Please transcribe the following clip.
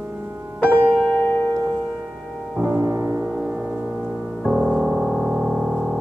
(no speech)